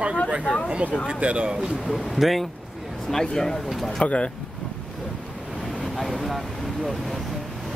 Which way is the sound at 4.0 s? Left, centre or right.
Left.